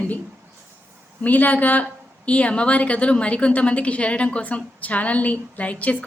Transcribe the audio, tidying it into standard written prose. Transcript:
మీలాగా ఈ అమ్మవారి కథలు మరికొంతమందికి చేరడం కోసం ఛానల్ని లైక్ చేసుకో.